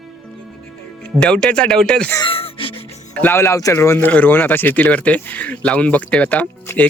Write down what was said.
डवटेचा डवटे. लाव लाव, चल. रोहन, रोहन आता शेतीवरती लावून बघते आता. एक.